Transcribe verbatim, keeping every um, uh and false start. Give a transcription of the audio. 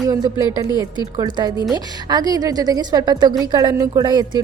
ಒಂದು ಪ್ಲೇಟಲ್ಲಿ ಎತ್ತಿಟ್ಕೊಳ್ತಾ ಇದ್ದೀನಿ. ಹಾಗೆ ಇದ್ರ ಜೊತೆಗೆ ಸ್ವಲ್ಪ ತೊಗರಿ ಕಾಳನ್ನು ಕೂಡ ಎತ್ತಿ.